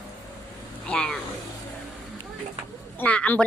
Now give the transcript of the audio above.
Ayan. Naambon.